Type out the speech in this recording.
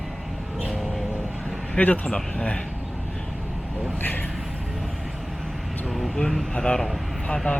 해저 터널. 네. 이렇게. 쪽은 바다로.